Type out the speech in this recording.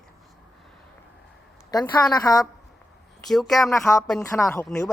ด้านข้างนะครับ คิ้วแก้มนะครับ เป็นขนาด 6 นิ้ว